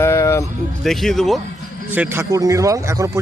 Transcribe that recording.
দেখিয়ে দেবো সেই ঠাকুর নির্মাণ। এখনও।